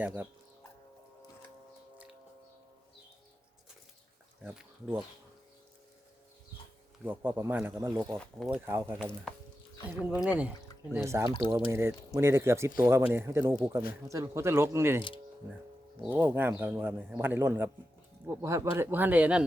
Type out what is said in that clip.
บครับ ครับลวก ลวกพอประมาณแล้วก็มันลวกออกโอ้ยขาวครับนะ ให้เป็นเบิ่งได้นี่เป็น นี่สามตัววันนี้ได้เกือบ10ตัวครับวันนี้มันจะหนูพุกครับเนี่ย หัวจะลกนี่นี่ โอ้งามครับดูครับนี่บ้านได้ล้นครับ บ่ทันได้อันนั้น